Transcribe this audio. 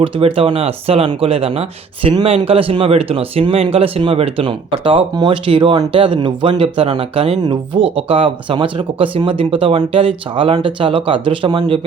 గుర్తుపెడతావని అస్సలు అనుకోలేదన్న. సినిమా వెనకాల సినిమా పెడుతున్నావు, సినిమా వెనకాల సినిమా పెడుతున్నావు. Top most hero అంటే అది నువ్వని చెప్తారన్న. కానీ నువ్వు ఒక సంవత్సరానికి ఒక సినిమా దింపుతావు అంటే అది చాలా అంటే చాలా ఒక అదృష్టం అని చెప్పి.